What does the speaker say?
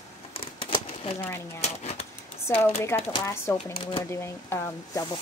Because I'm running out. So we got the last opening. We were doing double.